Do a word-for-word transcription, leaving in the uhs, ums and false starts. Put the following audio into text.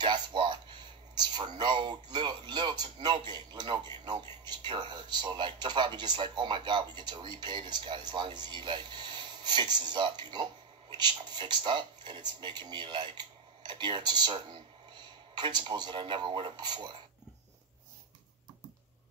Death walk. It's for no little, little to no gain, no gain, no gain, just pure hurt. So like they're probably just like, oh my God, we get to repay this guy as long as he like fixes up, you know? Which I'm fixed up, and it's making me like adhere to certain principles that I never would have before.